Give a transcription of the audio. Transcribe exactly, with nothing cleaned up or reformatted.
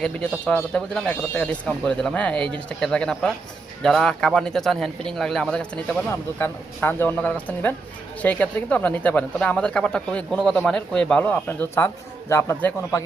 আগের ভিডিওতে ছয় হাজার টাকা বলছিলাম, এক হাজার টাকা ডিসকাউন্ট করে দিলাম। হ্যাঁ, এই জিনিসটা খেয়াল রাখেন আপনারা। যারা খাবার নিতে চান, হ্যান্ড ফিডিং লাগলে আমাদের কাছে নিতে পারবেন। আমাদের দোকান চান যে অন্য কারোর কাছ থেকে নেবেন, সেই ক্ষেত্রে কিন্তু আপনারা নিতে পারেন। তবে আমাদের খাবারটা খুবই গুণগত মানের, খুবই ভালো। আপনার যদি চান যে আপনার যে কোনো পাখি।